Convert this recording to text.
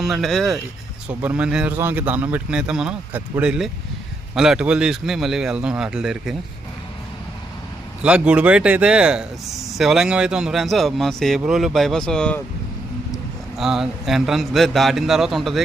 ఉందండి. సుబ్రహ్మణ్యేశ్వర స్వామికి దండం పెట్టుకుని అయితే మనం కత్తిపూడి వెళ్ళి మళ్ళీ అటుపల్లి తీసుకుని మళ్ళీ వెళ్దాం వాటి దగ్గరికి. ఇలా గుడి బయట అయితే శివలింగం అయితే ఉంది ఫ్రెండ్స్. మా చేబ్రోలు బైపాస్ ఎంట్రన్స్ దాటిన తర్వాత ఉంటుంది.